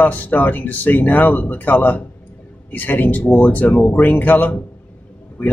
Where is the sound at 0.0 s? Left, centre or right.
Left.